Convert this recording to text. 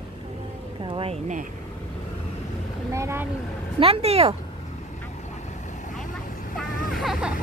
かわいいね。ポメラニア。なんてよ。